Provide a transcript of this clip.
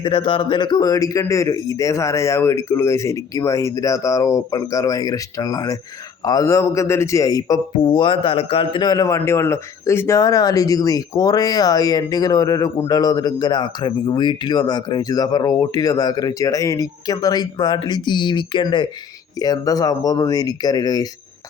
താറത്തിലൊക്കെ മേടിക്കേണ്ടി വരും. ഇതേ സാധനം ഞാൻ മേടിക്കുള്ളൂ ഗൈസ്. എനിക്ക് മഹീന്ദ്ര താർ ഓപ്പൺ കാർ ഭയങ്കര ഇഷ്ടമുള്ളതാണ്. അത് നമുക്ക് എന്തായാലും ചെയ്യാം. ഇപ്പം പോവാൻ തൽക്കാലത്തിന് വല്ല വണ്ടി വേണമല്ലോ ഗൈസ്. ഞാൻ ആലോചിക്കുന്നേ, കുറേ ആയി എന്നെ ഇങ്ങനെ ഓരോരോ ഗുണ്ടകൾ വന്നിട്ട് ഇങ്ങനെ ആക്രമിക്കും. വീട്ടിൽ വന്ന് ആക്രമിച്ചത്, അപ്പോൾ റോട്ടിൽ വന്ന് ആക്രമിച്ചു. എടാ എനിക്കെന്താ ഈ നാട്ടിൽ ജീവിക്കണ്ടേ? എന്താ സംഭവം എന്നൊന്നും എനിക്കറിയില്ല ഗൈസ്.